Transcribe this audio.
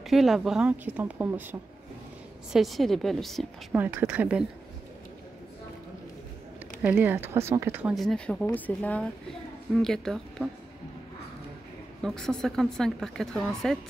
Que la brun qui est en promotion. Celle-ci, elle est belle aussi. Franchement, elle est très très belle. Elle est à 399 euros. C'est la Ingatorp. Donc 155 par 87.